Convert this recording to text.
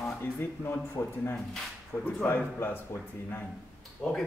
Is it not 49? 45 plus 49. Okay.